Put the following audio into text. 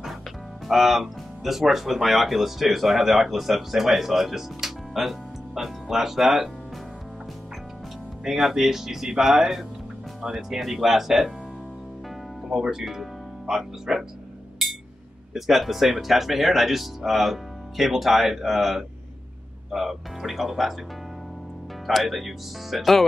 This works with my Oculus too, so I have the Oculus set up the same way. So I just unlatch that, hang out the HTC Vive on its handy glass head, come over to Oculus Rift. It's got the same attachment here, and I just cable tied, what do you call the plastic ties that you cinch? Oh,